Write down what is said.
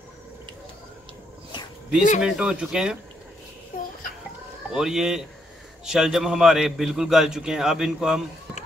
20 minute हो चुके हैं और ये शलजम हमारे बिल्कुल गल चुके हैं। अब इनको हम।